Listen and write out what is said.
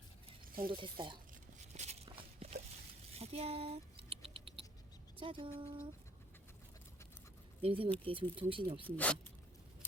정도 됐어요. 자두야, 자두. 냄새 맡기에 좀 정신이 없습니다.